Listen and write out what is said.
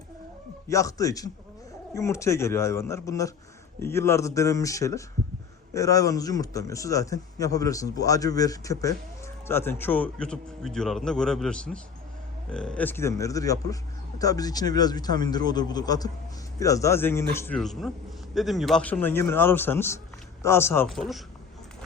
Yaktığı için yumurtaya geliyor hayvanlar. Bunlar yıllardır denenmiş şeyler. Eğer hayvanınız yumurtlamıyorsa zaten yapabilirsiniz. Bu acı biber kepe zaten çoğu YouTube videolarında görebilirsiniz. Eskiden beridir yapılır. Tabii biz içine biraz vitamindir, odur budur katıp biraz daha zenginleştiriyoruz bunu. Dediğim gibi akşamdan yemini alırsanız daha sağlıklı olur.